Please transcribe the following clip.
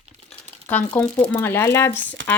Kangkong po mga lalabs.